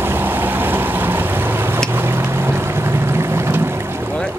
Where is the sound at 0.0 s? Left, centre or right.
Right.